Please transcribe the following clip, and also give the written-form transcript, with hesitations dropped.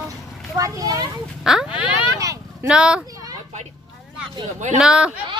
No. No.